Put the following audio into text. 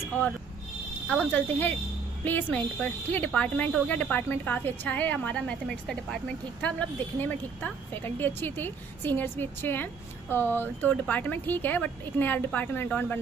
और अब हम चलते हैं प्लेसमेंट पर, ठीक है। डिपार्टमेंट हो गया, डिपार्टमेंट काफ़ी अच्छा है हमारा, मैथमेटिक्स का डिपार्टमेंट ठीक था, मतलब दिखने में ठीक था, फैकल्टी अच्छी थी, सीनियर्स भी अच्छे हैं, और तो डिपार्टमेंट ठीक है। बट एक नया डिपार्टमेंट और बन